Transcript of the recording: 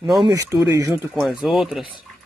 Não misture junto com as outras.